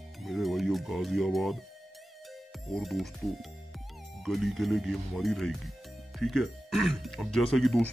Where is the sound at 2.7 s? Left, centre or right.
Centre.